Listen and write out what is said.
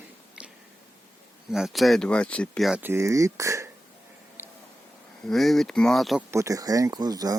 На цей 25-й рік вивід маток потихеньку.